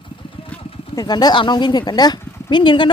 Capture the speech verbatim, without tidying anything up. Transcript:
ขึ้นกันเด้อเอาน้องวินขึ้นกันเด้อวินยืนกัน.